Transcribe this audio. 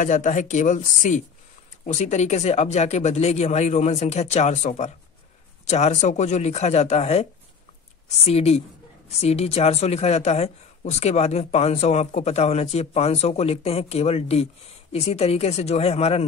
जाता है केवल सी। उसी तरीके से अब जाके बदलेगी हमारी रोमन संख्या 400 पर। 400 को जो लिखा जाता है CD, CD 400 लिखा जाता है। उसके बाद में 500 आपको पता होना चाहिए, 500 को लिखते हैं केवल डी। इसी तरीके से जो है हमारा।